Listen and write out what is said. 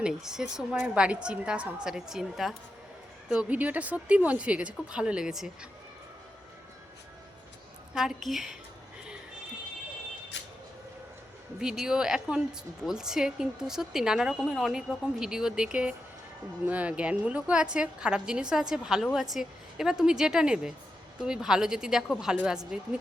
নেই, সে সময় বাড়ির চিন্তা, সংসারের চিন্তা। তো ভিডিওটা সত্যিই মন ছুঁয়ে গেছে, খুব ভালো লেগেছে। আর কি ভিডিও এখন বলছে, কিন্তু সত্যি নানা রকমের অনেক রকম ভিডিও দেখে জ্ঞানমূলকও আছে, খারাপ জিনিসও আছে, ভালোও আছে। এবার তুমি যেটা নেবে, তুমি ভালো যদি দেখো ভালো আসবে, তুমি।